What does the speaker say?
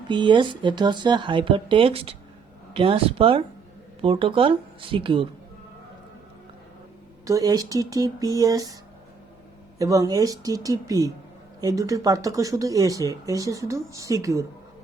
PS এতে হচ্ছে hypertext transfer protocol secure. তো HTTPS এবং HTTP এই দুটির পার্থক্য শুধু এসে শুধু সিকিউর।